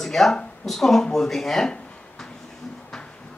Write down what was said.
गया, उसको हम बोलते हैं।